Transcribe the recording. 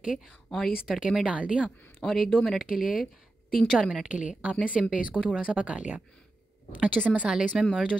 के और इस तड़के में डाल दिया और 1-2 मिनट के लिए, 3-4 मिनट के लिए आपने सिम पे इसको थोड़ा सा पका लिया। अच्छे से मसाले इसमें मर्ज हो।